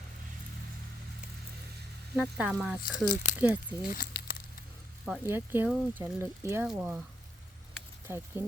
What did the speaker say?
Nab tas mas khwv kiag txiv pom iab kiag, cov lwm iab uas thaiv kib.